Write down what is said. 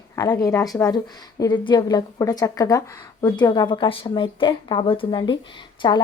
అలాగే ఈ రాశివారు నిరుద్యోగులకు కూడా చక్కగా ఉద్యోగ అవకాశం అయితే రాబోతుందండి. చాలా.